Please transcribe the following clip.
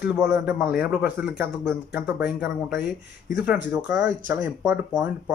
బాగాలంటే మనం లేనప్పుడు పరిస్థితులు ఇంకెంత భయంకరంగా ఉంటాయి. ఇది ఫ్రెండ్స్, ఇది ఒక చాలా ఇంపార్టెంట్ పాయింట్.